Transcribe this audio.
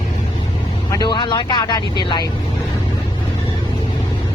มาดูฮะ109ได้ดีเซลอะไร